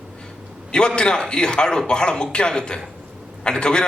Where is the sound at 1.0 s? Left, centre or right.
Left.